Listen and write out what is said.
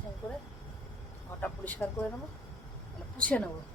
করে ঘরটা পরিষ্কার করে নেবো, মানে পুছে নেবো।